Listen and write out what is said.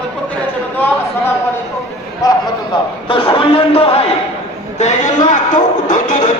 প্রত্যেকের জন্য দোয়া। আসসালামু আলাইকুম ওয়া রাহমাতুল্লাহ। তো শুনলেন তো ভাই, তো এই জন্য একটু ধৈর্য।